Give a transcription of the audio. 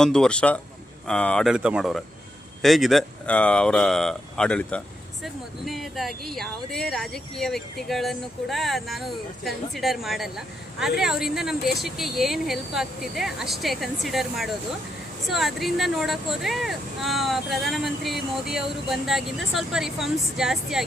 11 ವರ್ಷ ಆಡಳಿತ ಮಾಡೋರೆ. ಹೇಗಿದೆ ಅವರ ಆಡಳಿತ? ಸರ್, ಮೊದಲನೇದಾಗಿ ಯಾವುದೇ ರಾಜಕೀಯ ವ್ಯಕ್ತಿಗಳನ್ನು ಕೂಡ ನಾನು ಕನ್ಸಿಡರ್ ಮಾಡಲ್ಲ. ಆದರೆ ಅವರಿಂದ ನಮ್ಮ ದೇಶಕ್ಕೆ ಏನು ಹೆಲ್ಪ್ ಆಗ್ತಿದೆ ಅಷ್ಟೇ ಕನ್ಸಿಡರ್ ಮಾಡೋದು. ಸೊ ಅದರಿಂದ ನೋಡೋಕ್ಕೋದ್ರೆ ಪ್ರಧಾನಮಂತ್ರಿ ಮೋದಿ ಅವರು ಬಂದಾಗಿಂದ ಸ್ವಲ್ಪ ರಿಫಾರ್ಮ್ಸ್ ಜಾಸ್ತಿ.